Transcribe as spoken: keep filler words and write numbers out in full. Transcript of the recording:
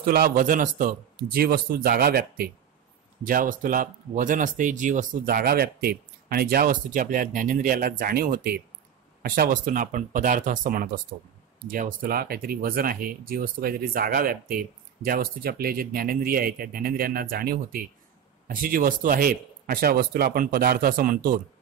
वस्तूला वजन असतं, जी वस्तू जागा व्यापते, ज्या वस्तूला वजन असते, जी वस्तू जागा व्यापते आणि ज्या वस्तूची आपल्या ज्ञानेंद्रियाला जाणीव होते, अशा वस्तूंना आपण पदार्थ असं म्हणत असतो. ज्या वस्तूला काहीतरी वजन आहे, जी वस्तू काहीतरी जागा व्यापते, ज्या वस्तूची आपले जे ज्ञानेंद्रिय आहे त्या ज्ञानेंद्रियांना जाणीव होते, अशी जी वस्तू आहे अशा वस्तूला आपण पदार्थ असं म्हणतो.